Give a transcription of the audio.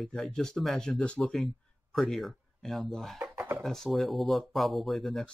Just imagine this looking prettier, and that's the way it will look probably the next